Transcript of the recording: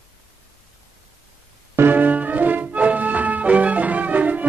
(no speech)